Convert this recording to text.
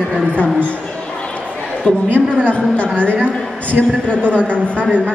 Realizamos. Como miembro de la Junta Ganadera, siempre trató de alcanzar el